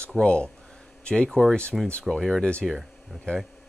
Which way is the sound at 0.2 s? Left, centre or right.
Left.